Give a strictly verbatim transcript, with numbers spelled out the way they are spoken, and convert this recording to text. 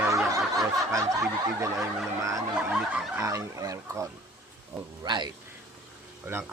Area of responsibility dahil alam mo naman ang init ng aking aircon. Alright. Walang